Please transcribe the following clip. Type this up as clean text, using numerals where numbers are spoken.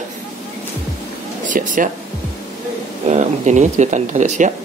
Siap-siap. Macam ni kita tanda siap-siap.